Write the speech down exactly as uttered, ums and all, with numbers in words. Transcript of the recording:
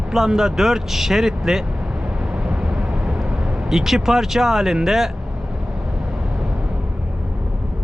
Toplamda dört şeritli iki parça halinde.